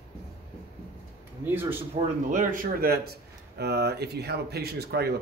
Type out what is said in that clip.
And these are supported in the literature that if you have a patient who's coagulopathic,